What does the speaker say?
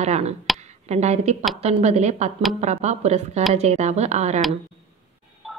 ആരാണ്? 2019 പത്മപ്രഭ പുരസ്കാര ജേതാവ് ആരാണ്?